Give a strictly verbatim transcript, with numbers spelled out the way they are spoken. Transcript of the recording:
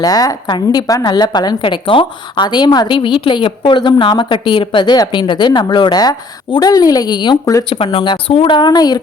கண்டிப்பாக நல்ல பலன் கிடைக்கும். அதே மாதிரி வீட்டில் எப்பொழுதும் நாம கட்டி இருப்பது அப்படின்றது நம்மளோட உடல்நிலையையும் குளிர்ச்சி பண்ணுங்க. சூடான.